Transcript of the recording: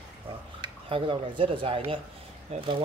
Đó. Hai cái dòng này rất là dài nhá. Và.